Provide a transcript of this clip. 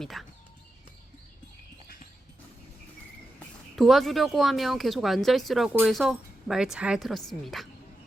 도와주려고 하면 계속 앉아있으라고 해서 말 잘 들었습니다.